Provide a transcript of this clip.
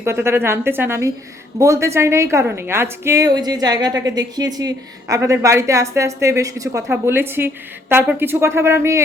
কথা তারা জানতে চান, আমি বলতে চাই না এই কারণেই। আজকে ওই যে জায়গাটাকে দেখিয়েছি আপনাদের বাড়িতে, আস্তে আস্তে বেশ কিছু কথা বলেছি, তারপর কিছু কথা আবার আমি